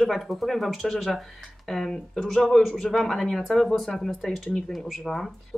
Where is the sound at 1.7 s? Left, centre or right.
Centre.